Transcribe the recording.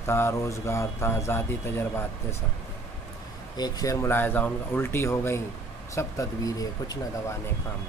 था, रोज़गार था, ज़ाती तजर्बात थे, सब थे। एक शेर मुलाहिज़ा उनका, उल्टी हो गई सब तदबीरें, कुछ न दवा ने काम।